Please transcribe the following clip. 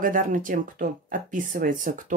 Благодарна тем, кто отписывается, кто